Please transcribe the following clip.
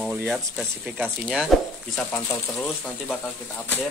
Mau lihat spesifikasinya bisa pantau terus, nanti bakal kita update.